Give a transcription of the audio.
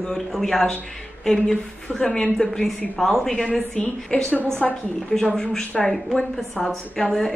Aliás, é a minha ferramenta principal, digamos assim. Esta bolsa aqui, eu já vos mostrei o ano passado, ela